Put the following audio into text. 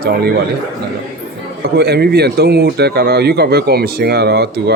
ကြောင်းလေးပါလေ။အခု MEVM သုံးဖို့တက်ကတော့ရွေးကောက်ပွဲကော်မရှင်ကတော့သူက